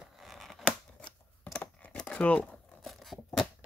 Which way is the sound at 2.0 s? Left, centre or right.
Centre.